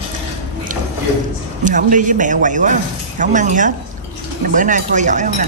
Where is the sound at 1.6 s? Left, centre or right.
Right.